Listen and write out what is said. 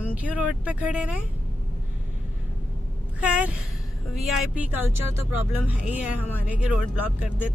हम क्यों रोड पे खड़े रहे? खैर, वीआईपी कल्चर तो प्रॉब्लम है ही है हमारे कि रोड ब्लॉक कर देते।